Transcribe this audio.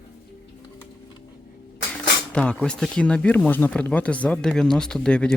Так, ось такий набір можна придбати за 99.